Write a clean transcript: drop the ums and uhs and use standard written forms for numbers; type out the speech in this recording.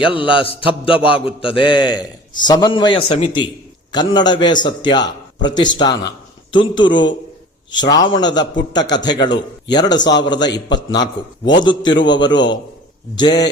ಎಲ್ಲ ಸ್ತಬ್ಧವಾಗುತ್ತದೆ. ಸಮನ್ವಯ ಸಮಿತಿ, ಕನ್ನಡವೇ ಸತ್ಯ ಪ್ರತಿಷ್ಠಾನ, ತುಂತುರು ಶ್ರಾವಣದ ಪುಟ್ಟ ಕಥೆಗಳು 2024. ಓದುತ್ತಿರುವವರು ಜೆ.